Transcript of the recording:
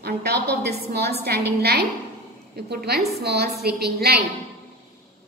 On top of this small standing line, you put one small sleeping line.